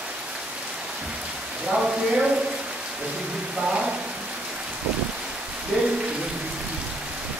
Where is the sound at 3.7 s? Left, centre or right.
Centre.